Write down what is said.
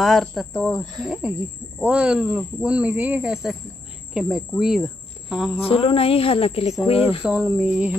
Harta, todo. O mis hijas es que me cuida. Ajá. Solo una hija la que le cuida. Solo mi hija.